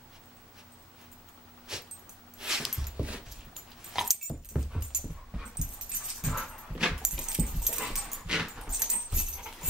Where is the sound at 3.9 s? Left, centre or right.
Centre.